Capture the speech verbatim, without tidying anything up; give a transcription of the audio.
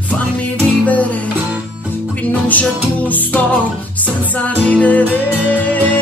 Fammi vivere, qui non c'è gusto senza ridere.